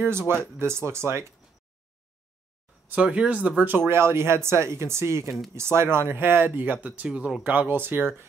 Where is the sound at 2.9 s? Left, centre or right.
Centre.